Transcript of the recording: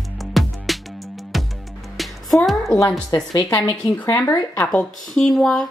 For lunch this week, I'm making cranberry apple quinoa